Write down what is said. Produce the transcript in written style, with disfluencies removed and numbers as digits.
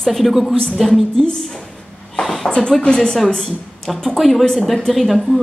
Staphylococcus dermitis, ça pouvait causer ça aussi. Alors pourquoi il y aurait eu cette bactérie d'un coup?